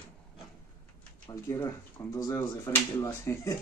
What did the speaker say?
Cualquiera con dos dedos de frente lo hace.